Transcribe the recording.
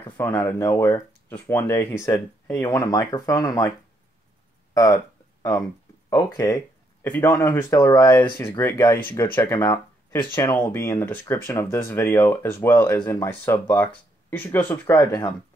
Microphone out of nowhere. Just one day he said, "Hey, you want a microphone?" I'm like, okay. If you don't know who Stellariah is, he's a great guy. You should go check him out. His channel will be in the description of this video as well as in my sub box. You should go subscribe to him.